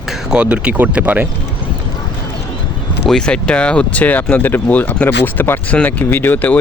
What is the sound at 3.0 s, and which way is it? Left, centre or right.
Speech, centre.